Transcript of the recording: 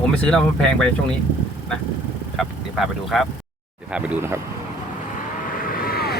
ผมไม่ซื้อแล้วมันแพงไปช่วงนี้นะครับเดี๋ยวพาไปดูครับ เดี๋ยวพาไปดูนะครับ